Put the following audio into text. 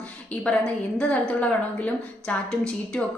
ഈ പറയുന്ന എന്ത് തരത്തിലുള്ള വേണമെങ്കിലും ചാറ്റും ചീറ്റും ഒക്കെ.